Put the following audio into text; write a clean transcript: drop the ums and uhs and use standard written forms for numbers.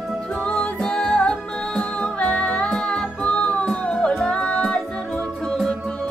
Thu za mu ve po Lazaru thu tu.